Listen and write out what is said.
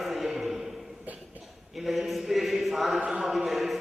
செய்ய முடியும். இந்த இன்ஸ்பிரேஷன் சாதிக்கணும் அப்படிங்கிற.